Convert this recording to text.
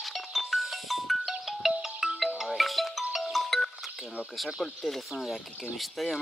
A ver, que en lo que saco el teléfono de aquí, que me está llamando.